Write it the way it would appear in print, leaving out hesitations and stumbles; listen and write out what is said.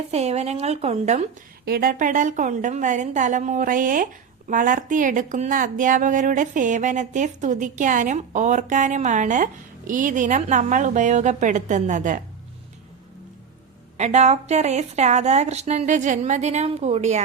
സേവനങ്ങൾ കൊണ്ടും ഇടപെടൽ കൊണ്ടും വരും തലമുറയെ വളർത്തിയെടുക്കുന്ന അധ്യാപകരുടെ സേവനത്തെ സ്തുതിക്കാനും ഓർക്കാനുമാണ് ഈ ദിനം നമ്മൾ ഉപയോഗപ്പെടുത്തുന്നത്. ഡോക്ടർ എസ് രാധാകൃഷ്ണന്റെ ജന്മദിനം കൂടിയാണ്.